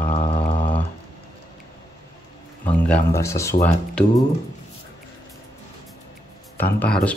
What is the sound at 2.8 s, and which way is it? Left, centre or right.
Speech, centre.